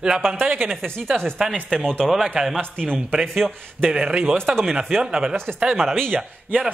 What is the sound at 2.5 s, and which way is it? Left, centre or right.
Speech, left.